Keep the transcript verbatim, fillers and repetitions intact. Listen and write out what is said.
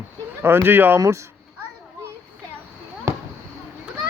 Önce Yağmur. Büyük şey yapıyor. Bu da